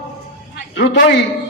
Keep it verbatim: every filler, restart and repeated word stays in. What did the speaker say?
দ্রুতই।